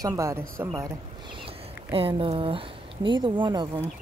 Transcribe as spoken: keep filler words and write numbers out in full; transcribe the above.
Somebody, somebody. And, uh, neither one of them.